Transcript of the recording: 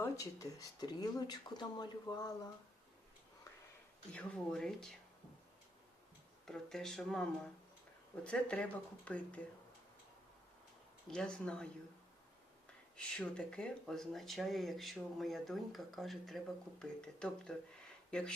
Бачите, стрілочку намалювала і говорить про те, що мама, оце треба купити. Я знаю, що таке означає, якщо моя донька каже, треба купити. Тобто, якщо